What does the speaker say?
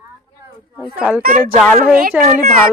ওই কালকের জাল হয়েছে, আমি বলি ভালো।